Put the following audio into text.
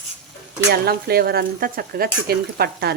ఈ అల్లం ఫ్లేవర్ అంతా చక్కగా చికెన్కి పట్టాలి.